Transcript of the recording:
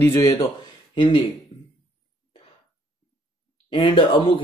જોઈએ તો હિન્દી એન્ડ અમુક.